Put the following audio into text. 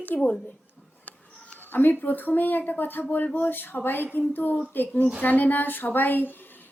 কি বলবে? আমি প্রথমেই একটা কথা বলবো, সবাই কিন্তু টেকনিক জানে না, সবাই।